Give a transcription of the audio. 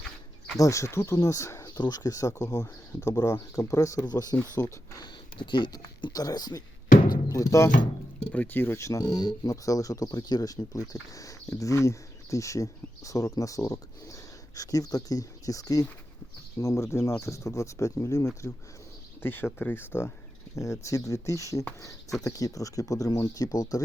Далі тут у нас трошки всякого добра. Компресор 800. Такий інтересний. Плита притірочна. Написали, що то притірочні плити. 2000 40 на 40. Шків такий, тиски номер 12, 125 мм, 1300. Ці 2000, це такі трошки под ремонт, ті 1,5.